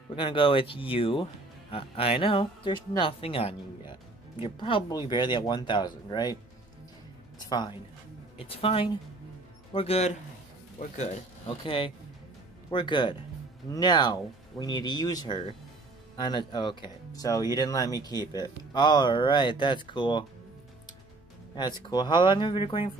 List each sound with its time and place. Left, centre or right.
0.1 s speech: centre
7.3 s speech: centre
21.5 s speech: centre